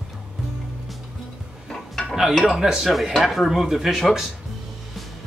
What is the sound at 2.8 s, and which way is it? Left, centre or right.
Speech, centre.